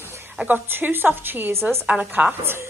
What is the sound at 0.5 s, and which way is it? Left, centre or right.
A woman's voice, right.